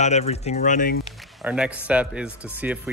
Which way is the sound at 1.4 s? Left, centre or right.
Centre.